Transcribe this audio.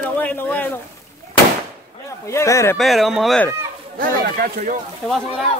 Bueno. Espere, espere, vamos a ver. La cacho yo. Se va a sobrar.